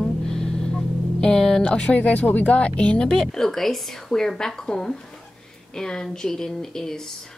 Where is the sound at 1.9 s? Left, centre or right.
Left.